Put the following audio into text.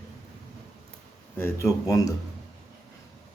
চোখ বন্ধ।